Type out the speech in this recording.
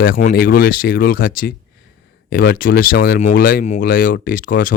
এখন এগরোল এসছে, এগরোল খাচ্ছি। এবার চলে এসছে আমাদের মোগলাই, মোগলাইও টেস্ট করা।